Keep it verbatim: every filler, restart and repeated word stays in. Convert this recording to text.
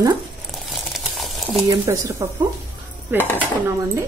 బియ్యం పెసరపప్పు వేసేసుకున్నామండి.